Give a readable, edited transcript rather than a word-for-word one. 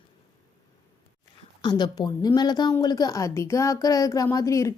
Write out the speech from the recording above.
அந்த பொண்ணு மேலே தான் உங்களுக்கு அதிக அக்கறை இருக்கிற மாதிரி இருக்கு.